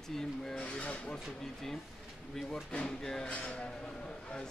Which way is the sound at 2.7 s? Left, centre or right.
Centre.